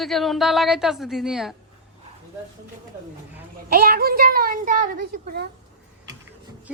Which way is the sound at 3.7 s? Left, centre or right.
Right.